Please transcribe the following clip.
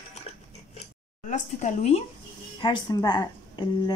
خلصت تلوين، هرسم بقى.